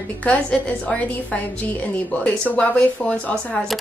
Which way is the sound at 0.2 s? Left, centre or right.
Centre.